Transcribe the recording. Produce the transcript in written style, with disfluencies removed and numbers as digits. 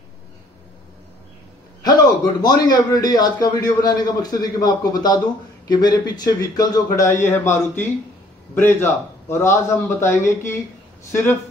Hello good morning everybody. आज का video बनाने का मकसद है कि मैं आपको बता दूं कि मेरे पीछे व्हीकल जो खड़ा है ये है मारुति ब्रेजा, और आज हम बताएंगे कि सिर्फ